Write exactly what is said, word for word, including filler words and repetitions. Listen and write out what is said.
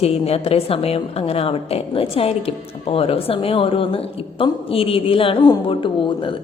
ചെയ്യുന്നത്, അത്രയും സമയം അങ്ങനെ ആവട്ടെ എന്ന് വെച്ചായിരിക്കും. അപ്പോൾ ഓരോ സമയം ഓരോന്ന്, ഇപ്പം ഈ രീതിയിലാണ് മുമ്പോട്ട് പോകുന്നത്.